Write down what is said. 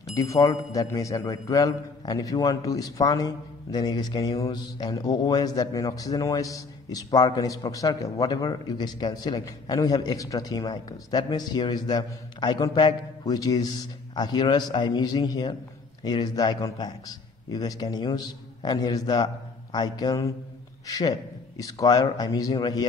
Default, that means Android 12. And if you want to is funny, then you guys can use an OOS, that means OxygenOS, Spark and Spark Circle, whatever you guys can select. And we have extra theme icons. That means here is the icon pack, which is Aquiris I'm using here. Here is the icon packs you guys can use, and here is the icon shape square I'm using right here.